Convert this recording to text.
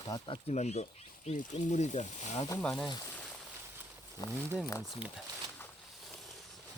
다 땄지만도 이 끝무리가 아주 많아요. 굉장히 많습니다.